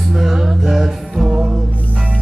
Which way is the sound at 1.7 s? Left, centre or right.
Left.